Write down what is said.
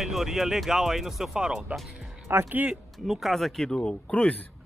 Melhoria legal aí no seu farol, tá? Aqui, no caso aqui do Cruze,